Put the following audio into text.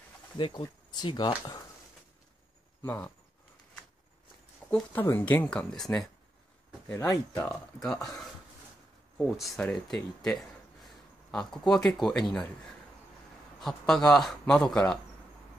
で、こっちが、まあ、ここ多分玄関ですね。で、ライターが放置されていて、あ、ここは結構絵になる。葉っぱが窓から。